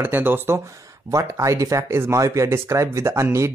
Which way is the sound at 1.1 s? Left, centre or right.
Right.